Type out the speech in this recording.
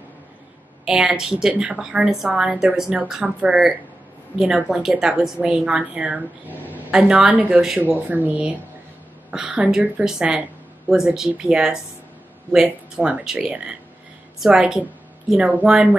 And he didn't have a harness on. There was no comfort, blanket that was weighing on him. A non-negotiable for me, 100%, was a GPS with telemetry in it. So I could, one, when